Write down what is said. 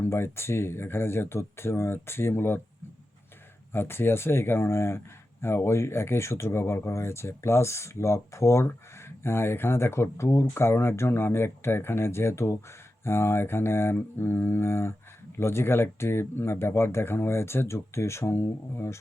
By three. এখানে যেহেতু three মূলত থ্রি আছে, এই কারণে ওই একই সূত্র ব্যবহার করা হয়েছে। Plus log four. এখানে দেখো, টুর কারণের জন্য আমি একটা এখানে যেহেতু এখানে লজিক্যাল একটি ব্যাপার দেখানো হয়েছে, যুক্তি।